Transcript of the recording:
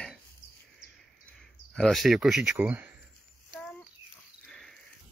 A dáš si do košíčku?